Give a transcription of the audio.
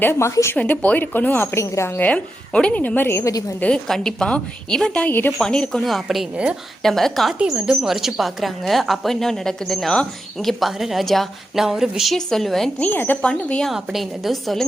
மகேஷ் வந்து போயிருக்கணும் அப்படிங்கிறாங்க. உடனே நம்ம ரேவதி வந்து கண்டிப்பாக இவன் தான் எது பண்ணியிருக்கணும் அப்படின்னு நம்ம கார்த்தியை வந்து முறைச்சி பார்க்குறாங்க. அப்போ என்ன நடக்குதுன்னா, இங்கே பாரு ராஜா, நான் ஒரு விஷயம் சொல்லுவேன், நீ அதை பண்ணுவியா அப்படின்னது சொல்லுங்க.